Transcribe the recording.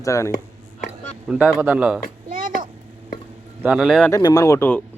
కానీ ఉంటాయి దాంట్లో. లేదు. దాంట్లో లేదంటే మిమ్మల్ని కొట్టు.